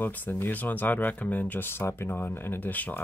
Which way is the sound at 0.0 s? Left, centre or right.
Left.